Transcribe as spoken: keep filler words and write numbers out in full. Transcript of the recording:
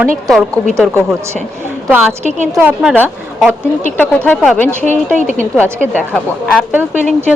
অনেক তর্ক বিতর্ক হচ্ছে। তো আজকে কিন্তু আপনারা অথেন্টিকটা কোথায় পাবেন সেইটাই কিন্তু আজকে দেখাবো। Apple peeling gel.